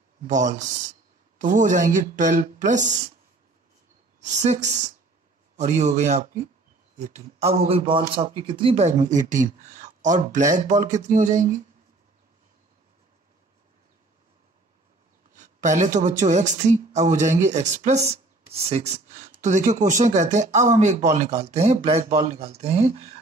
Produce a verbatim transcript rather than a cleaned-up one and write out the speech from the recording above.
Balls, तो वो हो जाएंगी twelve plus six और ये हो गई आपकी एटीन। अब हो गई बॉल्स आपकी कितनी बैग में, एटीन। और ब्लैक बॉल कितनी हो जाएंगी, पहले तो बच्चों एक्स थी, अब हो जाएंगी x plus six. तो देखिए क्वेश्चन कहते हैं अब हम एक बॉल निकालते हैं, ब्लैक बॉल निकालते हैं।